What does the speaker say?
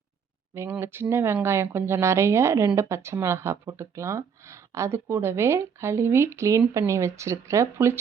சின்ன வெங்காயம் கொஞ்சம் நிறைய, 2 பச்சை மிளகா போட்டுக்கலாம். அது கூடவே கழுவி க்ளீன் பண்ணி வச்சுருக்கிற புளிச்ச.